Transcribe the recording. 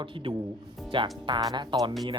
ที่ดูจากตาณตอนนี้นะ